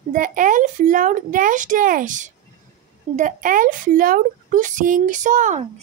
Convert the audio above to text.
The elf loved dash dash. The elf loved to sing songs.